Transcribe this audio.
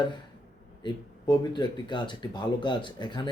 এই পবিত্র একটি কাজ, একটি ভালো কাজ এখানে।